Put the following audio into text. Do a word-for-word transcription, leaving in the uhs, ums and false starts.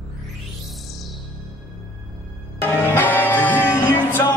To hear you talk.